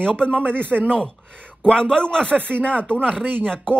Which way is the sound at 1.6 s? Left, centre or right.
Centre.